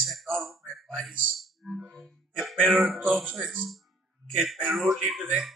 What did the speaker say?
Enorme país. Espero entonces que Perú Libre.